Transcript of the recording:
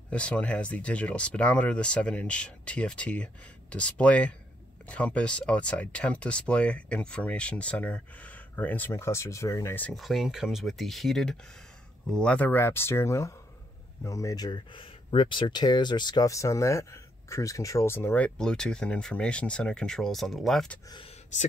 This one has the digital speedometer, the 7-inch TFT display, compass, outside temp display, information center or instrument cluster is very nice and clean. Comes with the heated leather wrap steering wheel. No major rips or tears or scuffs on that. Cruise controls on the right, Bluetooth and information center controls on the left.